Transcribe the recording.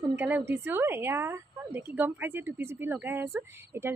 সোনকালে উঠিছোঁ। এয়া দেখি গম পাইছে, টুপি চুপি লগাই আছোঁ এতিয়া।